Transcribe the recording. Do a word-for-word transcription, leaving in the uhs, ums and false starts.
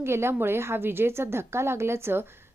गेल्यामुळे हा विजेचा धक्का लागल्याचं.